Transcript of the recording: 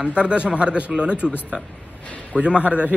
అంతర్దశ మహర్దశల్లోనే చూపిస్తారు. కుజ మహర్దశ.